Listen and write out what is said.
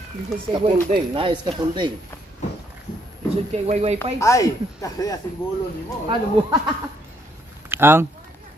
Scaffolding, nice scaffolding. Lisod kay YY Ay, kaya simbolo nimo. Ano mo? Ang.